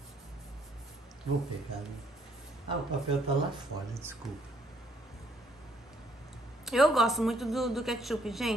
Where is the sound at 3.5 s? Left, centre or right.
Centre.